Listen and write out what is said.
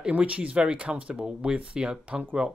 in which he's very comfortable with, you know, punk rock.